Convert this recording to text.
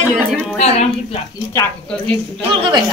आराम से।